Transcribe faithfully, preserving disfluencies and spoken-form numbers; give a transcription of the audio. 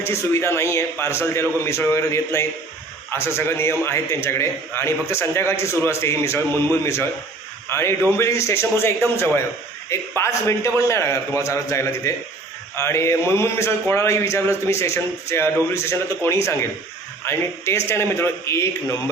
ची सुविधा नाही आहे. पार्सल ते लोक मिसळ वगैरे देत नाहीत, असं सगळं नियम आहेत त्यांच्याकडे. आणि फक्त संध्याकाळची सुरू असते ही मिसळ, मुनमुन मिसळ. आणि डोंबिवली स्टेशनपासून एकदम जवळ आहे, एक पाच मिनटं पण नाही लागणार तुम्हाला चालत जायला तिथे. आणि मुनमुन मिसळ कोणालाही विचारलं तुम्ही स्टेशन, डोंबिवली स्टेशनला, तर कोणीही सांगेल. आणि टेस्ट आहे ना मित्र, एक नंबर.